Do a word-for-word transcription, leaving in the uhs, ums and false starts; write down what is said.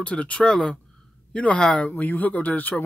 To the trailer, you know how when you hook up to the trailer,